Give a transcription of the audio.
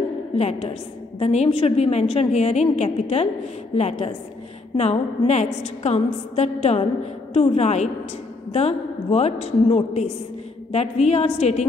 Letters. The name should be mentioned here in capital letters. Now next comes the turn to write the word notice that we are stating.